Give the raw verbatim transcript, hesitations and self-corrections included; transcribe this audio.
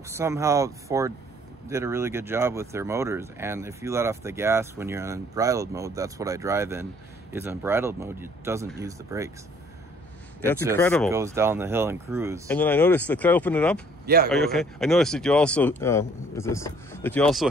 Somehow Ford did a really good job with their motors, and if you let off the gas when you're in unbridled mode, that's what I drive in, is unbridled mode, it doesn't use the brakes. That's It just incredible. Goes down the hill and cruise. And then I noticed that, can I open it up? Yeah. Are you okay? I noticed that you also, uh, is this, that you also